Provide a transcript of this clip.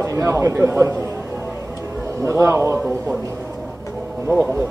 你要红点关系，你都知道我有多混。我那个红。